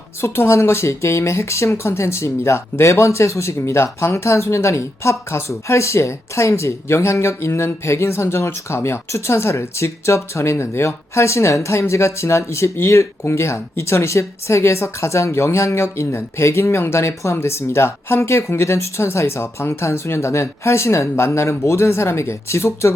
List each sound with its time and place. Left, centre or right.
0.2 s speech: left